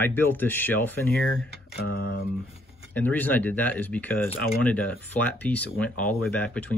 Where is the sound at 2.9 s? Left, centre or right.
Centre.